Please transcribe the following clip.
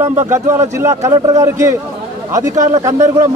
గద్వాల జిల్లా కలెక్టర్ గారికి, అధికారులకు అందరూ కూడా.